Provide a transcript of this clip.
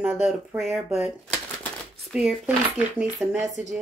My little prayer, but Spirit, please give me some messages.